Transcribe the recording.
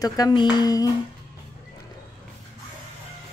Ito kami.